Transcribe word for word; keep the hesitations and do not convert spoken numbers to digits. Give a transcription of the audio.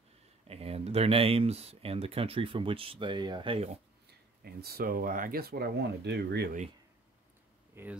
and their names and the country from which they uh, hail. And so uh, I guess what I want to do really is